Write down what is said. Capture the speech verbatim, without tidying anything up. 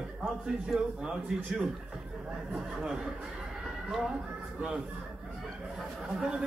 I'll teach you. I'll teach you. Right. All right. Right. I'm gonna be.